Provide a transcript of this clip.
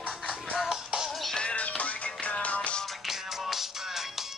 City's breaking down on a camel's back.